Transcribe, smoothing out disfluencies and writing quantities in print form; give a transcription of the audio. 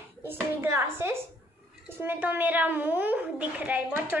इसमें ग्लासेस, इसमें तो मेरा मुंह दिख रहा है बहुत।